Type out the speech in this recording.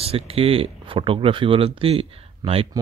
එකේ ෆොටෝග්‍රැෆි වලදී නයිට්.